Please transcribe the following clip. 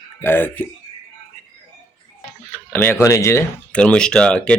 আমি এখন এই যে তরমুজটা কেটে।